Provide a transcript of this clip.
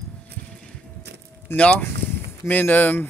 Nå, men.